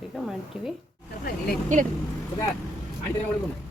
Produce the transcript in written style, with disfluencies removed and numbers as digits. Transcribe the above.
ಈಗ ಮಾಡ್ತೀವಿ.